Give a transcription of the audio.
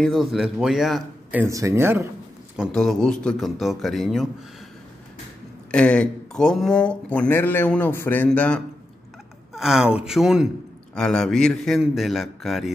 Les voy a enseñar con todo gusto y con todo cariño cómo ponerle una ofrenda a Ochún, a la Virgen de la Caridad.